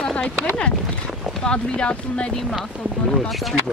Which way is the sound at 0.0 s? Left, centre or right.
Left.